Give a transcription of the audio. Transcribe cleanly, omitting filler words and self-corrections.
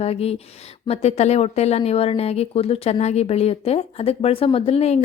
ಆಗಿ ಮತ್ತು ತಲೆ ಹೊಟ್ಟೆಲ್ಲ ನಿವಾರಣೆಯಾಗಿ ಕೂದಲು ಚೆನ್ನಾಗಿ ಬೆಳೆಯುತ್ತೆ. ಅದಕ್ಕೆ ಬಳಸೋ ಮೊದಲನೇ.